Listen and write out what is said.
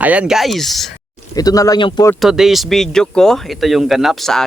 Ayan guys, ito na lang yung for today's video ko. Ito yung ganap sa